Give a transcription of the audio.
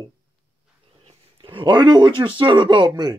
I know what you said about me!